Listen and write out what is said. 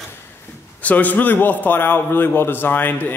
So it's really well thought out, really well designed.